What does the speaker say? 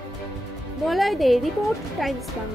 Malay De report, Times Bangla.